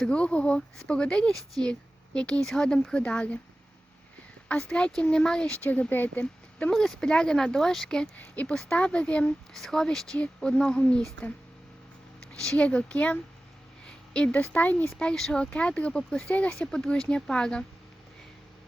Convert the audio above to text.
Другого спорудили стіл, який згодом продали. А з третім не мали що робити, тому розпиляли на дошки і поставили в сховищі одного міста. Йшли роки, і до стайні з першого кедру попросилася подружня пара.